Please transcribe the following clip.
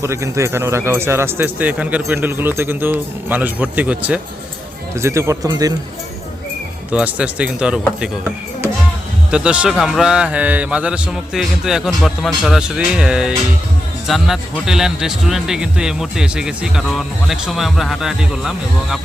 করে কিন্তু এখানেও রাখা হয়েছে। আর আস্তে আস্তে এখানকার প্যান্ডেলগুলোতে কিন্তু মানুষ ভর্তি করছে। তো যেহেতু প্রথম দিন, তো আস্তে আস্তে কিন্তু আরও ভর্তি হবে। তো দর্শক, আমরা এই মাজারের সম্মুখ থেকে কিন্তু এখন বর্তমান সরাসরি এই জান্নাত হোটেল অ্যান্ড রেস্টুরেন্টে কিন্তু এই মুহূর্তে এসে গেছি, কারণ অনেক সময় আমরা হাঁটাহাঁটি করলাম এবং।